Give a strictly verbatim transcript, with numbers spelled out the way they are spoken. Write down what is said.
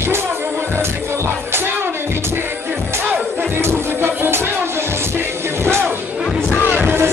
Stronger when a nigga locked down and he can't get out. And he lose a couple pounds and his skin get brown. And he's sitting in a